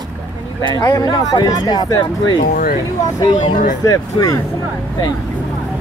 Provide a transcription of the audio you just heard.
Thank you. I am gonna fucking stab him. Please. See, you said please. Thank you.